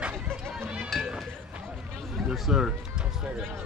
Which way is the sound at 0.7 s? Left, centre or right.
Centre.